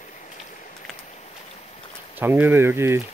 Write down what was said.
작년에 여기